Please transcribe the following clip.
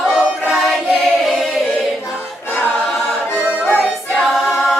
Україна, радуйся.